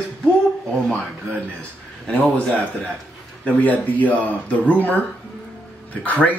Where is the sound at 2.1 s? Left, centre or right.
Centre.